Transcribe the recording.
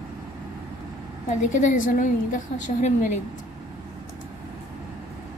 بعد كده هيظهر يدخل شهر الميلاد.